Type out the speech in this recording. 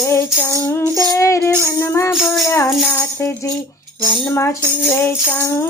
શંકર, વનમાં ભોળાનાથજી, વનમાં શિવે શંકર.